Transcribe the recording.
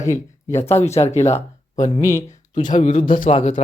राहील याचा विचार केला, पण मी तुझ्या विरुद्धच वागत.